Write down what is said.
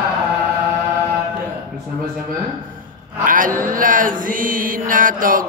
Bersama-sama. Allazina.